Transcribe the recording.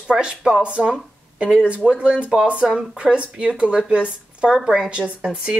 Fresh balsam, and it is Woodlands balsam, crisp eucalyptus, fir branches, and cedar.